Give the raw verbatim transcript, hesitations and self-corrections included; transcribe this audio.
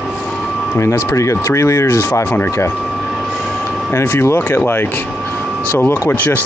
I mean, that's pretty good. Three liters is five hundred K. And if you look at like, so look what just